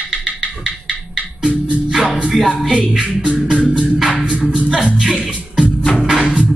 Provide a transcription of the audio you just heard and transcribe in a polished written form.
Yo, VIP. Let's kick it.